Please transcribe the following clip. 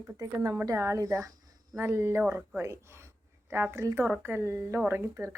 ഇപ്പോഴത്തേക്കും നമ്മുടെ ആളിതാ നല്ല ഉറക്കമായി. രാത്രിയിലത്തെ ഉറക്കമെല്ലാം ഉറങ്ങി തീർക്കാം.